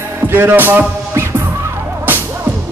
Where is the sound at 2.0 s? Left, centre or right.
Right.